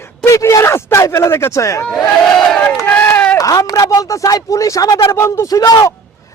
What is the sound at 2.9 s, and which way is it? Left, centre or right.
Run, left.